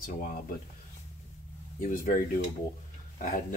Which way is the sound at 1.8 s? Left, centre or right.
Left.